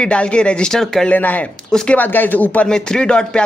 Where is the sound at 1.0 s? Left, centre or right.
Left.